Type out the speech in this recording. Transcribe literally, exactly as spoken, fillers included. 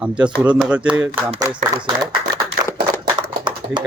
आमच्या सुरतनगरचे ग्रामपंचायत सदस्य आहेत. ठीक.